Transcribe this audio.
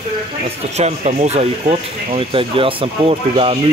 Ezt a csempe mozaikot, amit egy, azt hiszem, portugál.